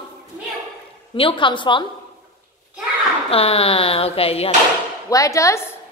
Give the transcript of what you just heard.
Milk. Milk comes from? Cow. Ah, okay. You have to. Where does?